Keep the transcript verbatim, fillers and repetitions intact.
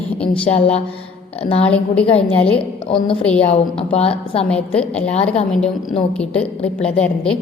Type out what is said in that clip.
ഇൻഷാല്ല നാളെയും കൂടി കഴിഞ്ഞാൽ ഒന്ന് ഫ്രീ ആവും. അപ്പോൾ ആ സമയത്ത് എല്ലാവരും കമൻറ്റും നോക്കിയിട്ട് റിപ്ലൈ തരണ്ട്.